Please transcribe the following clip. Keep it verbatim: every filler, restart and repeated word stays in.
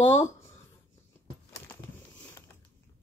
Mo.